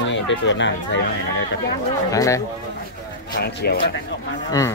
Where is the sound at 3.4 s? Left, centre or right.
Left.